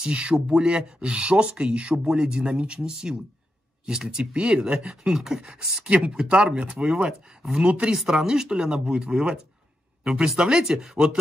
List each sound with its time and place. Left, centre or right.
0.0 s speech: right
5.9 s speech: right
7.9 s speech: centre